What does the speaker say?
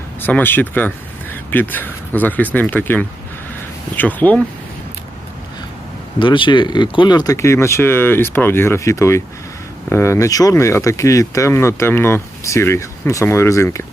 Сама щітка під захисним таким чохлом. До речі, колір такий, наче і справді графітовий. Не чорний, а такий темно-темно-сірий, ну, самої резинки.